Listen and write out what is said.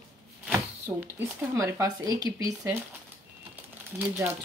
Suit. इसका हमारे पास एक ही पीस है, ये जा।